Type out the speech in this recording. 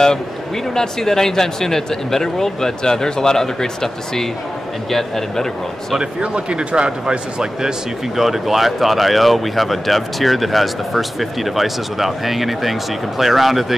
We do not see that anytime soon at Embedded World, but there's a lot of other great stuff to see and get at Embedded World. So. But if you're looking to try out devices like this, you can go to Goliath.io. We have a dev tier that has the first 50 devices without paying anything, so you can play around with it,